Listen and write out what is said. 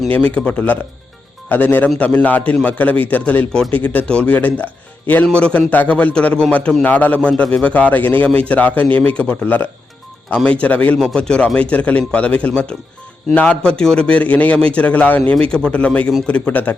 நியமிக்கப்பட்டுள்ளார். அதே நேரம் தமிழ்நாட்டில் மக்களவைத் தேர்தலில் போட்டியிட்டு தோல்வியடைந்த எல் முருகன் தகவல் தொடர்பு மற்றும் நாடாளுமன்ற விவகார இணையமைச்சராக நியமிக்கப்பட்டுள்ளார். அமைச்சரவையில் 31 அமைச்சர்களின் பதவிகள் மற்றும் 41 பேர் இணையமைச்சர்களாக நியமிக்கப்பட்டுள்ளமையும் குறிப்பிடத்தக்கது.